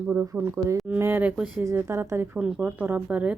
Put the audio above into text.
বুড়ো ফোন করি, মেয়েরে কইছি যে তাড়াতাড়ি ফোন কর তোর আব্বারে।